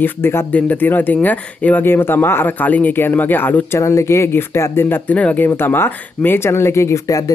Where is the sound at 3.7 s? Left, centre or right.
Left.